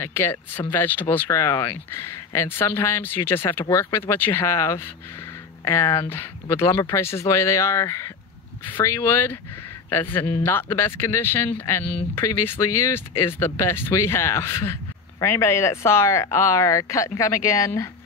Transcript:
Get some vegetables growing. And sometimes you just have to work with what you have. And with lumber prices the way they are, free wood that's in not the best condition and previously used is the best we have. For anybody that saw our cut and come again